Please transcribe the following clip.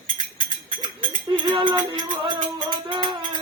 ఇవాళ నీ పోతే.